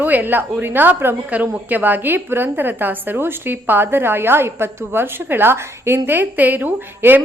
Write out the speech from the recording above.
ಎಲ್ಲ ಊರಿನ ಪ್ರಮುಖರು, ಮುಖ್ಯವಾಗಿ ಪುರಂದರದಾಸರು, ಶ್ರೀ ಪಾದರಾಯ 20 ವರ್ಷಗಳ ಹಿಂದೆ ತೇರು.